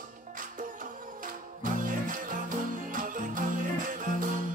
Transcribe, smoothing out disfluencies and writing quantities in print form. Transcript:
(no speech)